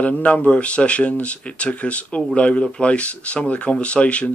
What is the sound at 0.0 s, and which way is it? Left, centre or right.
Speech, left.